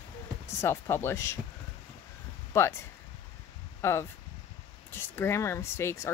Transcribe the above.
to self-publish, but of just grammar mistakes.